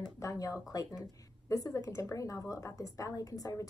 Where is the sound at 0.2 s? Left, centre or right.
Left.